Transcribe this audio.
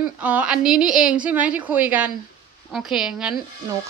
อ๋อ อันนี้นี่เองใช่ไหมที่คุยกัน โอเค งั้นหนู